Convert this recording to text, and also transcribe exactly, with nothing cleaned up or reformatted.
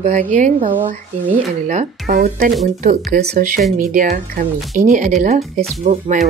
Bahagian bawah ini adalah pautan untuk ke social media kami. Ini adalah Facebook My.